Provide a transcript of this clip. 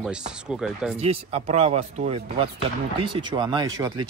Сколько это? Здесь оправа стоит 21 тысячу, она еще отличается.